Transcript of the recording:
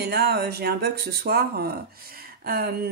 Mais là, j'ai un bug ce soir.